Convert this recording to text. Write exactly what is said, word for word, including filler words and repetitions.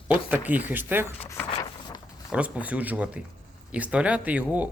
От такий хештег розповсюджувати і вставляти його.